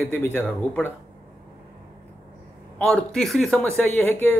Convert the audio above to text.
कहते बेचारा रो पड़ा। और तीसरी समस्या ये है कि